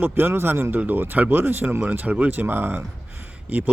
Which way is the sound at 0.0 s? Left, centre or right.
Right.